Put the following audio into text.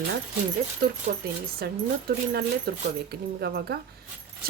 ಹೀಗೆ ತುರ್ಕೋತೀನಿ. ಸಣ್ಣ ತುರಿನಲ್ಲೇ ತುರ್ಕೋಬೇಕು, ನಿಮ್ಗೆ ಅವಾಗ.